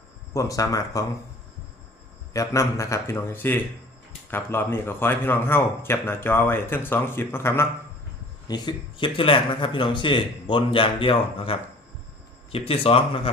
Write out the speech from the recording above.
ความสามารถของ แอดนำนะครับพี่น้อง FC ครับรอบนี้ก็ขอให้พี่น้องเฮาแคปหน้าจอไว้ทั้งสองคลิปนะครับเนาะ นี่คือคลิปที่แรกนะครับ พี่น้อง FC บนอย่างเดียวนะครับ คลิปที่สองนะครับ